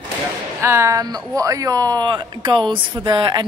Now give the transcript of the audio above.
What are your goals for the end